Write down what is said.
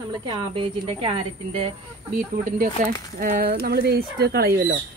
നമ്മൾ ക്യാബേജിന്റെ, ക്യാരറ്റിന്റെ, ബീട്രൂട്ടിന്റെ ഒക്കെ നമ്മൾ വേസ്റ്റ് കളയുമല്ലോ.